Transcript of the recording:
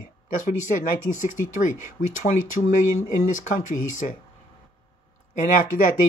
That's what he said, 1963. We 22 million in this country, he said. And after that, they